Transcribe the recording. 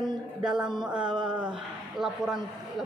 Dalam laporan.